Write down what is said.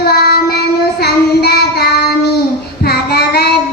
ത്വാമനുസന്തതാമി. Bhagavad.